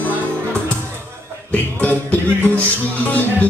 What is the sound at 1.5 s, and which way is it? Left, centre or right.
Music, left.